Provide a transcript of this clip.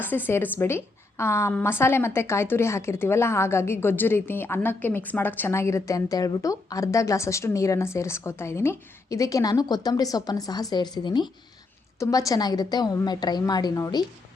ಜಾಸ್ತಿ ಸೇರಿಸ್ಬೇಡಿ. ಮಸಾಲೆ ಮತ್ತು ಕಾಯಿ ತುರಿ ಹಾಕಿರ್ತೀವಲ್ಲ, ಹಾಗಾಗಿ ಗೊಜ್ಜು ರೀತಿ ಅನ್ನಕ್ಕೆ ಮಿಕ್ಸ್ ಮಾಡೋಕ್ಕೆ ಚೆನ್ನಾಗಿರುತ್ತೆ ಅಂತ ಹೇಳ್ಬಿಟ್ಟು ಅರ್ಧ ಗ್ಲಾಸಷ್ಟು ನೀರನ್ನು ಸೇರಿಸ್ಕೊತಾ ಇದ್ದೀನಿ. ಇದಕ್ಕೆ ನಾನು ಕೊತ್ತಂಬರಿ ಸೊಪ್ಪನ್ನು ಸಹ ಸೇರಿಸಿದ್ದೀನಿ. ತುಂಬ ಚೆನ್ನಾಗಿರುತ್ತೆ, ಒಮ್ಮೆ ಟ್ರೈ ಮಾಡಿ ನೋಡಿ.